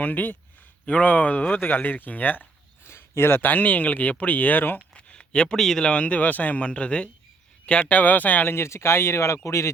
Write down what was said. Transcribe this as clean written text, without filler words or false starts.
தோண்டி இவ்வளோ தூரத்துக்கு அள்ளியிருக்கீங்க. இதில் தண்ணி எங்களுக்கு எப்படி ஏறும்? எப்படி இதில் வந்து விவசாயம் பண்ணுறது? கேட்டால் விவசாயம் அழிஞ்சிருச்சு, காய்கறி விலை கூடிருச்சு.